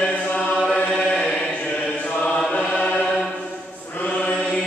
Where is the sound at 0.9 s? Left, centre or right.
Centre.